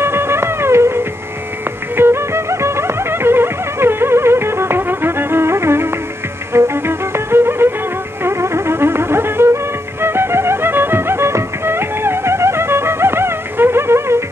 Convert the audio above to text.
(no speech)